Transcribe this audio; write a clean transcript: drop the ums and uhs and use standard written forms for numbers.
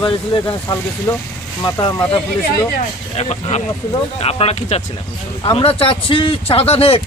ছিল, এখানে শাল গেছিল, মাথা মাথা ফুলেছিল। এখন আপনারা কি চাচ্ছেন এখন? আমরা চাচ্ছি চাঁদা নেক।